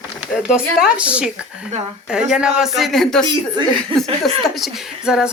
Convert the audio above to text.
Доставщик. Да. Яна Васильівна, доставщик. Зараз.